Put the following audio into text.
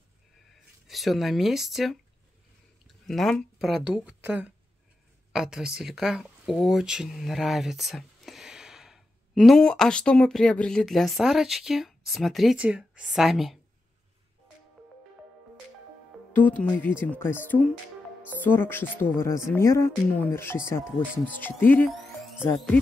Все на месте. Нам продукты от Василька очень нравится. Ну, а что мы приобрели для Сарочки, смотрите сами. Тут мы видим костюм 46 размера, номер 6084 за 3.